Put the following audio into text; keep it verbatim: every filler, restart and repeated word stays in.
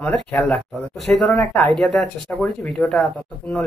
আমাদের খেয়াল রাখতে হবে। তো সেই ধরনের একটা আইডিয়া দেওয়ার চেষ্টা করেছি। ভিডিওটা তথ্যপূর্ণ।